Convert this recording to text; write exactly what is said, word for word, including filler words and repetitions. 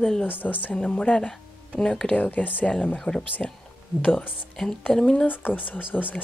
De los dos se enamorara. No creo que sea la mejor opción. dos. En términos gozosos.